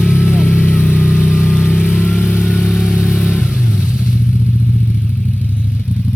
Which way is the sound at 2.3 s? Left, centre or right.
Left.